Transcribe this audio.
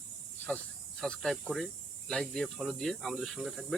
Subscribe করে, like দিয়ে, follow দিয়ে আমাদের সঙ্গে থাকবেন।